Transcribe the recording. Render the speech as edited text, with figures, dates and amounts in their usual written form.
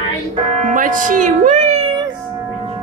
Мочи! Уи!